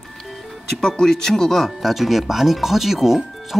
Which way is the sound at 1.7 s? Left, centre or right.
Centre.